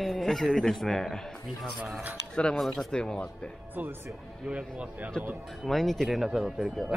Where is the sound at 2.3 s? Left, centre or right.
Centre.